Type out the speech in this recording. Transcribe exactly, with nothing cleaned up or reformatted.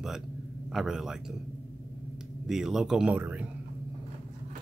But I really like them. The Locomotoring.